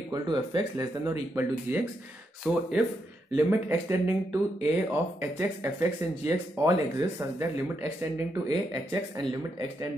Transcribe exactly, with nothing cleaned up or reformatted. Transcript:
Equal to fx less than or equal to gx. So if limit x tending to a of hx, fx and gx all exist such that limit x tending to a hx and limit x tending